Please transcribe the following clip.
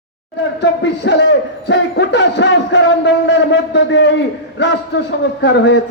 2024 সালে সেই কোটা সংস্কার আন্দোলনের মধ্য দিয়েই রাষ্ট্র সংস্কার হয়েছে।